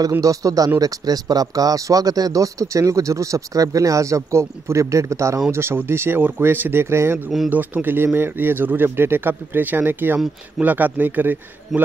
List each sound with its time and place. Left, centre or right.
0.2 s speech: right
0.7 s speech: right
5.5 s speech: right
7.4 s speech: right